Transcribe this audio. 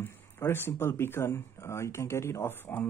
Very simple beacon. You can get it off online.